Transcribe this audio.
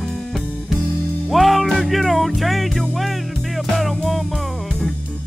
Well, if you don't change your ways and be a better woman.